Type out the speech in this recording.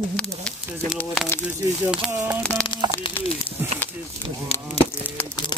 ཕྱག་འཚལ་བ་དང་མཆོད་ཅིང་བཤགས་པ་དང་། རྗེས་སུ་ཡི་རང་ཞིང་རྗེས་སུ་བ་འདེབས།